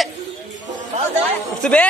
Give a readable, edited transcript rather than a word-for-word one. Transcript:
Sube.